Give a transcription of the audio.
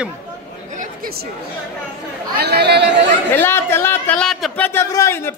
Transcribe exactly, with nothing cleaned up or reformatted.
Ελάτε κι εσείς. Ελάτε, ελάτε, ελάτε, πέντε ευρώ είναι.